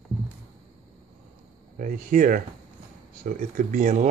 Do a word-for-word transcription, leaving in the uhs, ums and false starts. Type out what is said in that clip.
Right here. So it could be in